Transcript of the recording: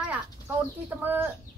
កូនជិះទៅមើល។